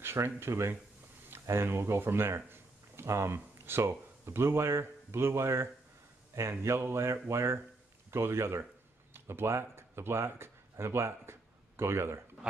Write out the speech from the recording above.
Shrink tubing, and we'll go from there. So the blue wire, blue wire, and yellow wire go together. The black, the black, and the black go together.